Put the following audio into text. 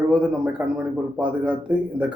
முழுவதும் நம்மை கண்மணி போல் பாதுகாத்து இந்த.